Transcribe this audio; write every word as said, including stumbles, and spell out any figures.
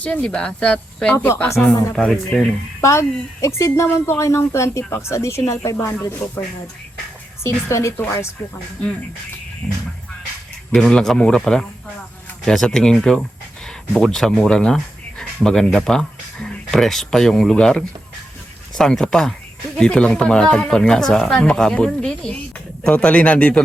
Yun, di ba? Sa twenty pa. Opo, kasama na po Ah, package yun. na yun eh. Pag exceed naman po kayo ng twenty packs, additional five hundred po per head. Since twenty-two hours po kayo. Mm. Ganun lang kamura pala. Kaya sa tingin ko, bukod sa mura na, maganda pa, fresh pa yung lugar. Saan ka pa? Dito lang tumatagpan nga sa Macabud. Ganun din eh. Totally nandito.